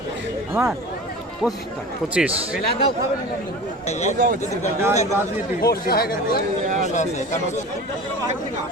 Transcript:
আমার 25 টাকা। 25।